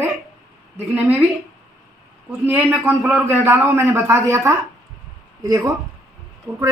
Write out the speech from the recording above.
दिखने में भी कुछ नहीं है, इनमें कॉर्नफ्लोर वगैरह डाला वो मैंने बता दिया था। ये देखो कुरकुरे।